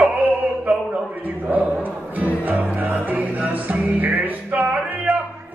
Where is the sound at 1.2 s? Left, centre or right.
Right.